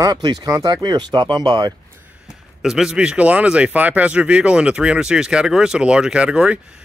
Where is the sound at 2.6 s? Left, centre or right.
Centre.